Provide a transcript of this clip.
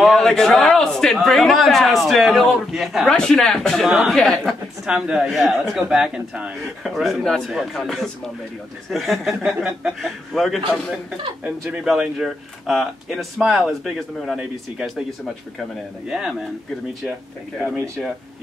Oh, look at Charleston, bring it Come on, back. Justin. Yeah. Russian action. Okay. It's time to, yeah, let's go back in time. All right. We do not support communism on Radio Disney. Logan Huffman and Jimmy Bellinger in A Smile as Big as the Moon on ABC. Guys, thank you so much for coming in. Yeah, man. Good to meet you. Good to meet you.